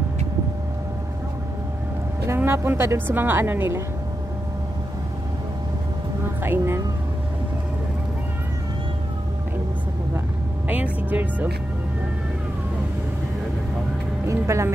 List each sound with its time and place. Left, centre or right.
2.2 s a woman's voice: right
6.4 s speech: right
10.7 s music: centre
14.2 s speech: right